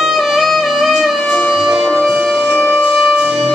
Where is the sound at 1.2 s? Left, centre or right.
Left.